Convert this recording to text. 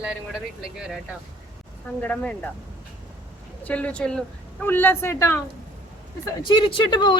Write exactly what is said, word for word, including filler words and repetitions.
എല്ലാരും കൂടെ വീട്ടിലേക്ക് വരാം കേട്ടോ. സങ്കടം വേണ്ട. ചെല്ലു ചെല്ലു ഉല്ലാസേട്ടാ, ചിരിച്ചിട്ട് പോകും.